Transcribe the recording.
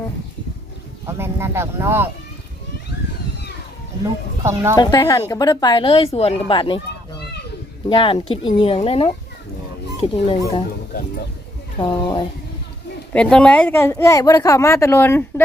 บ่แม่นนั่นดอกน้อง ลูกของน้อง ตั้งแต่หันก็บ่ได้ไปเลยสวนกับบัดนี่ โดย ย่านคิดอีเหยืองได้เนาะ คิดอีกหนึ่งก็ กันเนาะ โอ้ยเป็นจังไดก็เอื้อยบ่ได้เข้ามาแตะลน